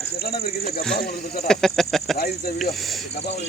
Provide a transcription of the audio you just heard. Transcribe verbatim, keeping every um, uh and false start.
చెట్లన్నా మీరు గబ్బా. రాయి వీడియో గబ్బా.